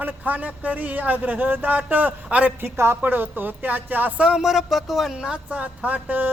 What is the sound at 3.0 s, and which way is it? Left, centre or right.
Speech, right.